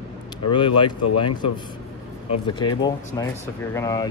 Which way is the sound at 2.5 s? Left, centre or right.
Centre.